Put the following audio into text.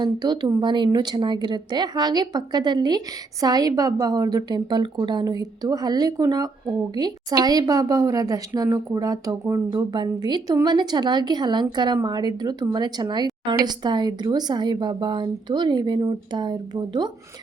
ಅಂತೂ ತುಂಬಾನೇ ಇನ್ನೂ ಚೆನ್ನಾಗಿರುತ್ತೆ. ಹಾಗೆ ಪಕ್ಕದಲ್ಲಿ ಸಾಯಿಬಾಬಾ ಅವ್ರದ್ದು ಟೆಂಪಲ್ ಕೂಡ ಇತ್ತು. ಅಲ್ಲಿ ಕೂಡ ಹೋಗಿ ಸಾಯಿಬಾಬಾ ಅವರ ದರ್ಶನನೂ ಕೂಡ ತಗೊಂಡು ಬಂದ್ವಿ. ತುಂಬಾನೇ ಚೆನ್ನಾಗಿ ಅಲಂಕಾರ ಮಾಡಿದ್ರು, ತುಂಬಾನೇ ಚೆನ್ನಾಗಿ ಕಾಣಿಸ್ತಾ ಇದ್ರು ಸಾಯಿಬಾಬಾ ಅಂತೂ. ನೀವೇ ನೋಡ್ತಾ ಇರ್ಬೋದು.